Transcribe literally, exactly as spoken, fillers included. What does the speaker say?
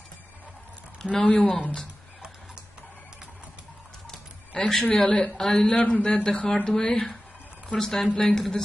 No, you won't. Actually, I, le- I learned that the hard way. First time playing through this.